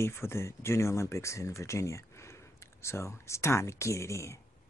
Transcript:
For the Junior Olympics in Virginia. So it's time to get it in.